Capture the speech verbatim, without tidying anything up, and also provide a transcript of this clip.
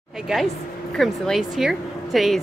Hey guys, Crimson Lace here. Today is